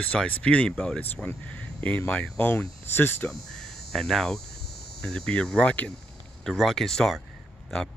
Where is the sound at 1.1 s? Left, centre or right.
Left.